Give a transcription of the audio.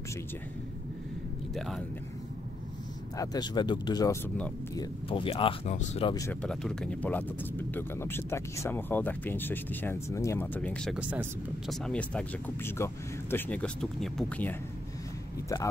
Przyjdzie idealny. A też według dużo osób no, powie, ach, no zrobisz reparaturkę, nie polata to zbyt długo. No przy takich samochodach 5-6 tysięcy, no nie ma to większego sensu, bo czasami jest tak, że kupisz go, ktoś w niego stuknie, puknie i to